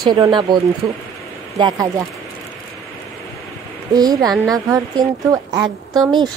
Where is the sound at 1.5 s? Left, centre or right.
Centre.